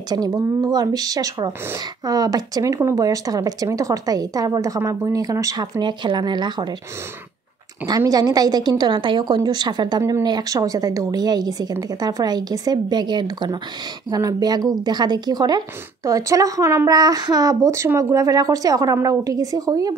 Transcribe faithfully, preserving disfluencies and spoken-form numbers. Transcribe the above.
বাচ্চা নি বন্ধু, আর বিশ্বাস করো, বাচ্চা মেয়ের কোনো বয়স থাকে না, বাচ্চা মেয়ে তো কর্তাই। তারপর দেখো আমার বোন এখানে সাপ নিয়ে খেলা মেলা করে। আমি জানি তাই তাই কিন্তু না, তাইও কঞ্জুর সাপের দাম যেমন একশো পয়সা, তাই দৌড়িয়ে আই গেছে এখান থেকে। তারপরে আই গেছে ব্যাগের দোকানও, এখানে ব্যাগ দেখা দেখি করে। তো চলো এখন আমরা বহুত সময় ঘোরাফেরা করছি, এখন আমরা উঠে গেছি হই।